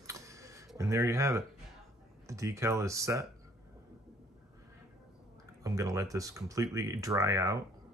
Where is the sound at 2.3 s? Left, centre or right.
Centre.